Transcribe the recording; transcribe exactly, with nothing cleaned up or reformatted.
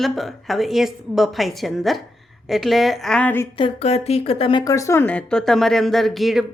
મતલબ હવે એ બફાય છે અંદર. એટલે આ રીતથી તમે કરશો ને તો તમારે અંદર ગીળ.